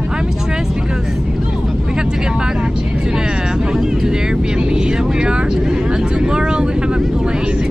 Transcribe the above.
I'm stressed because we have to get back to the Airbnb that we are, and tomorrow we have a plane.